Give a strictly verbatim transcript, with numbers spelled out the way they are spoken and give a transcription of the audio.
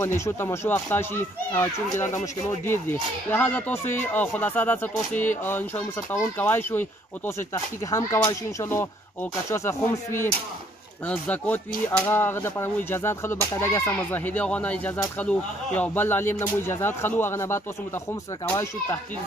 نشو تماشو اخته شي، چونکې دلته مشکلات ډېر دي. لهذا تاسو خلاصه دا چې تاسو ان شاء الله مو تعاون کوای شئ او تاسو تحقیق هم کوای شئ ان شاء الله. او که چا څه خمس وي، زکات وي، هغه هغه دپاره مو اجازت خلو، باقاعده ګسه مزاهدې هغه نه اجازت خلو یا بل عالم نه مو اجازت خلو، هغه نه بعد تاسو مو ته خمس راکوای شو، تحقیق.